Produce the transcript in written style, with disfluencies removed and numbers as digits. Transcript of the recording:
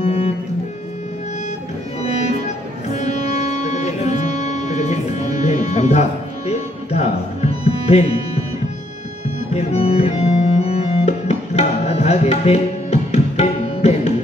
धा धा धिन धिन धिन धा धा धिन धिन धिन।